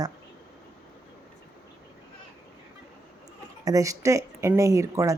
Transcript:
ಅದಷ್ಟೇ ಎಣ್ಣೆ ಹೀರ್ಕೊಳ್ಳುತ್ತೆ.